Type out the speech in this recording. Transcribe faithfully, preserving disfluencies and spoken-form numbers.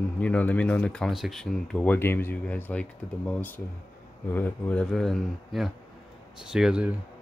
You know, let me know in the comment section what games you guys liked the most or, or whatever. And yeah, so see you guys later.